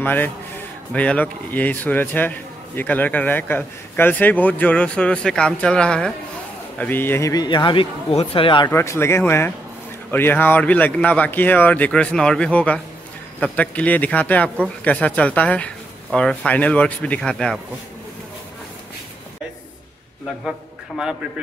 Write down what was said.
हमारे भैया लोग, यही सूरज है, ये कलर कर रहा है। कल से ही बहुत ज़ोरों शोरों से काम चल रहा है। अभी यहाँ भी बहुत सारे आर्ट वर्क्स लगे हुए हैं और यहाँ और भी लगना बाकी है और डेकोरेशन और भी होगा। तब तक के लिए दिखाते हैं आपको कैसा चलता है और फाइनल वर्क्स भी दिखाते हैं आपको। लगभग हमारा प्रिपरेशन।